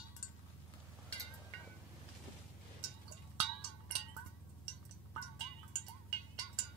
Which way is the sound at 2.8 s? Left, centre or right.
Right.